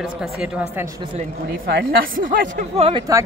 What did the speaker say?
Das passiert, du hast deinen Schlüssel in Gully fallen lassen heute Vormittag.